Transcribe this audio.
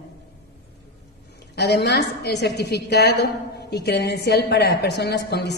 Además, el certificado y credencial para personas con